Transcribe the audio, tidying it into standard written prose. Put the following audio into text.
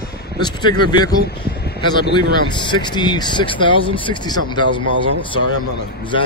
This particular vehicle has, I believe, around 66,000, 60-something thousand miles on it. Sorry, I'm not an exact.